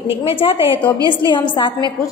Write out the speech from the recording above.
Picnic में जाते हैं तो ऑब्वियसली हम साथ में कुछ।